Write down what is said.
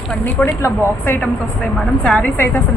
అన్ని కూడా ఇట్లా బాక్స్ ఐటమ్స్ వస్తాయి మేడం. శారీస్ అయితే అసలు.